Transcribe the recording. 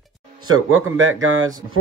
So welcome back, guys. Before